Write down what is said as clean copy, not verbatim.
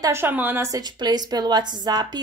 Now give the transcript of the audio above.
Tá chamando a Asset Place pelo WhatsApp.